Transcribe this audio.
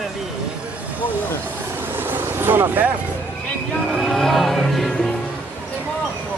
Sono aperte.